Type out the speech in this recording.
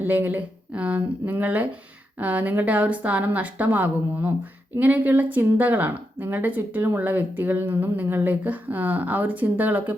അല്ലെങ്കിൽ നിങ്ങളുടെ ആ ഒരു സ്ഥാനം നഷ്ടമാകുമോന്നോ, ഇങ്ങനെയൊക്കെയുള്ള ചിന്തകളാണ് നിങ്ങളുടെ ചുറ്റിലുമുള്ള വ്യക്തികളിൽ നിന്നും നിങ്ങളിലേക്ക് ആ ഒരു ചിന്തകളൊക്കെ.